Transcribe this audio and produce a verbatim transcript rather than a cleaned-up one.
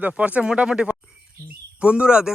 পড়ছে মোটামুটি। বন্ধুরা।